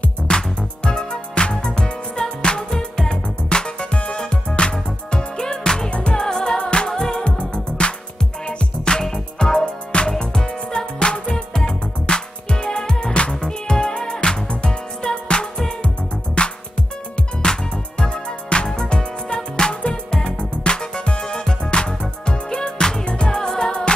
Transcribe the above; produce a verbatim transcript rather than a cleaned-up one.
Stop holding back. Give me your love. Stop holding. Stop holding back. Yeah, yeah. Stop holding. Stop holding back. Give me your love.